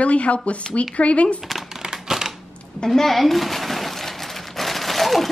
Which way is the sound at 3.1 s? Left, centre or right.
Centre.